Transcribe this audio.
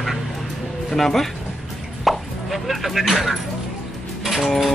Kenapa? Oh.